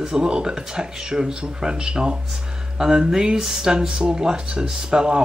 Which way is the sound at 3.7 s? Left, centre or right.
Centre.